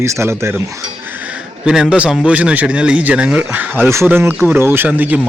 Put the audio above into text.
ഈ സ്ഥലത്തായിരുന്നു. പിന്നെ എന്താ സംഭവിച്ചെന്ന് വെച്ച് കഴിഞ്ഞാൽ ഈ ജനങ്ങൾ അത്ഭുതങ്ങൾക്കും രോഗശാന്തിക്കും.